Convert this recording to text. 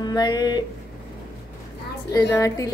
നമ്മൾ നാട്ടിൽ.